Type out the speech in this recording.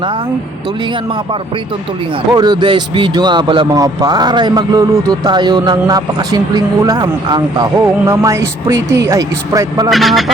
Ng tulingan mga par, pritong tulingan. For today's video nga pala mga par, ay magluluto tayo ng napakasimpleng ulam, ang tahong na may Sprite, ay Sprite pala mga par.